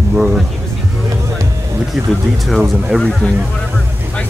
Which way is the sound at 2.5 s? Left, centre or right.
Centre.